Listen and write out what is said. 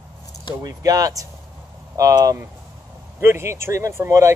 So we've got good heat treatment from what I